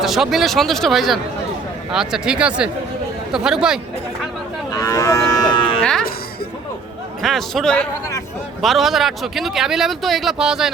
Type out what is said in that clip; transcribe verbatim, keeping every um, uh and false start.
সব মিলে সন্তুষ্ট ভাইজান। আচ্ছা ঠিক আছে। তো ফারুক ভাই, হ্যাঁ হ্যাঁ ছোটো বারো হাজার আটশো, কিন্তু অ্যাভেলেবেল তো এগুলো পাওয়া যায় না।